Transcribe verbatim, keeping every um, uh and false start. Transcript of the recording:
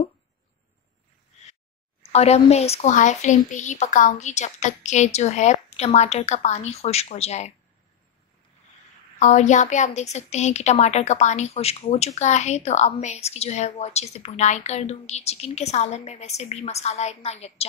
और अब मैं इसको हाई फ्लेम पे ही पकाऊंगी जब तक कि जो है टमाटर का पानी खुश्क हो जाए। और यहाँ पे आप देख सकते हैं कि टमाटर का पानी खुश्क हो चुका है। तो अब मैं इसकी जो है वो अच्छे से भुनाई कर दूँगी। चिकन के सालन में वैसे भी मसाला इतना यकजा।